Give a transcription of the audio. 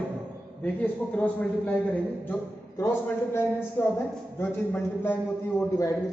देखिए इसको cross multiply करेंगे। जो cross multiply means क्या होता है, जो चीज़ मल्टीप्लाई में होती है वो डिवाइड में।